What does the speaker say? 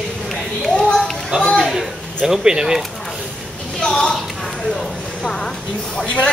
บับเบิ้ลบี อย่าเพิ่งปิดนะพี่ ขวา ยิงไปเลย